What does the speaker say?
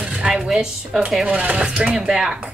I wish. Okay, hold on. Let's bring him back.